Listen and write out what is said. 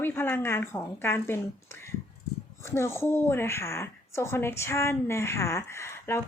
มีพลังงานของการเป็น เนื้อคู่นะคะ soul connection นะคะแล้ว